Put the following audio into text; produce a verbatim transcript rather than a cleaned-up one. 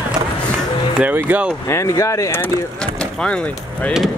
There we go. Andy got it. Andy, finally, right here.